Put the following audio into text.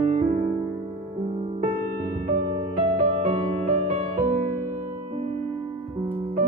(no speech)